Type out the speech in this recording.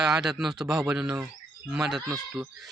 आदत नसतो भाऊ बहिणीनो, मदत नसतो.